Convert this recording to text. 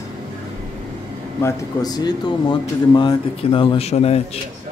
Mate cozido, um monte de mate aqui na lanchonete.